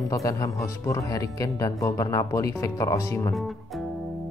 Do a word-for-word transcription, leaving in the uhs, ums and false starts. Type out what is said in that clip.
Tottenham Hotspur Harry Kane dan bomber Napoli Victor Osimhen.